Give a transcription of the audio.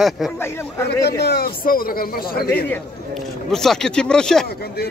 والله الا 40 ريال. في الصوت راه كان مرشح. بصح كنتي مرشح؟